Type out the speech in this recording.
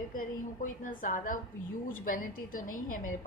कर रही हूँ। कोई इतना ज़्यादा ह्यूज वैनिटी तो नहीं है मेरे।